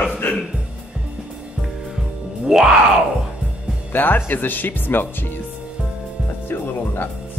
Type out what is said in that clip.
Wow! That is a sheep's milk cheese. Let's do a little nuts.